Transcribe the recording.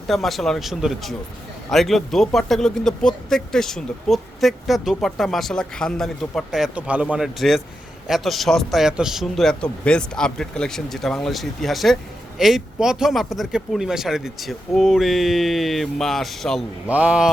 মাশাআল্লাহ অনেক সুন্দর জিও। আর এগুলো দোপাট্টাগুলো কিন্তু প্রত্যেকটাই সুন্দর, প্রত্যেকটা দোপাট্টা মাশাআল্লাহ খানদানি দোপাট্টা, এত ভালো মানের ড্রেস, এত সস্তা, এত সুন্দর, এত best update collection, যেটা বাংলাদেশের ইতিহাসে এই প্রথম আপনাদেরকে পূর্ণিমা শাড়ি দিচ্ছে। ওরে মাশাআল্লাহ।